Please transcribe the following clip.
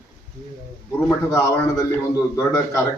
ಗುರುಮಠದ ಆವರಣದಲ್ಲಿ ಒಂದು ದೊಡ್ಡ ಕಾರ್ಯಕ್ರಮ.